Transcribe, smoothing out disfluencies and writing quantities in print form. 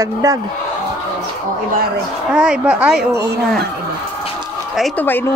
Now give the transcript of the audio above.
Dagdag. Oo, iba rin. Ah, iba. Ay, oo nga. Iba. Ay, ito ba?